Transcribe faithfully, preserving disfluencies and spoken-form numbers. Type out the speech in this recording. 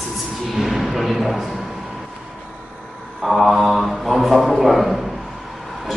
Se cítím úplně prázdný. A mám dva problémy.